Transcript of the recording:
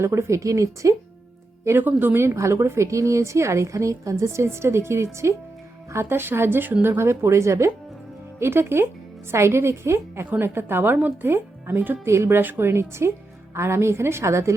ভালো করে ফেটিয়ে নিচ্ছি। এরকম 2 মিনিট ভালো করে ফেটিয়ে নিয়েছি। আর এখানে কনসিস্টেন্সিটা দেখিয়ে দিচ্ছি, হাতার সাহায্যে সুন্দরভাবে পড়ে যাবে। এটাকে সাইডে রেখে এখন একটা তাওয়ার মধ্যে আমি একটু তেল ব্রাশ করে নিচ্ছি। আর আমি এখানে সাদা তেল।